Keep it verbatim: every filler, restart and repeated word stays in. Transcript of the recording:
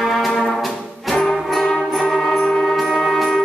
(no speech)